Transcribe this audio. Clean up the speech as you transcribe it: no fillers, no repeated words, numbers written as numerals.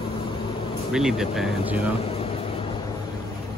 Really depends, you know.